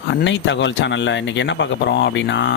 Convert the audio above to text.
அன்னை தகவல் சேனலில் இன்றைக்கி என்ன பார்க்க போகிறோம் அப்படின்னா,